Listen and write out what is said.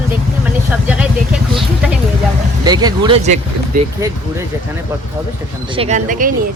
দেখতে মানে সব জায়গায় দেখে ঘুরতে তাই নিয়ে যাবো। দেখে ঘুরে যেখানে পথ হবে সেখান থেকে সেখান থেকেই নিয়ে।